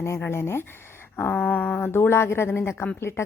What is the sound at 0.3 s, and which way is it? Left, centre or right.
Speech, left.